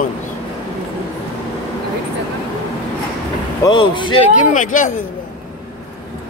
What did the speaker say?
Oh shit, give me my glasses.